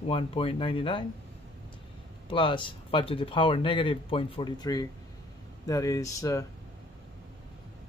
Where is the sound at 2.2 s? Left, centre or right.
Centre.